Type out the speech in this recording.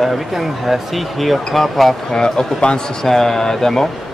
We can see here car park occupancy demo.